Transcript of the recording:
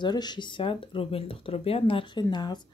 1600 рубл, духтаро, бия нархи нағз.